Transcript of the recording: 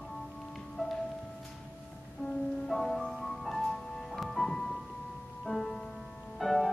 (no speech)